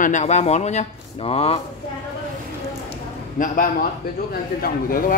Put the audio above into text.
Nạo ba món luôn nhá. Đó. Nạo ba món, bên shop đang trân trọng gửi tới các bác.